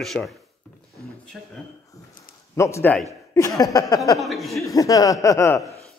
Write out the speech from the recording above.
Sorry. Check that. Not today. No, I think we should.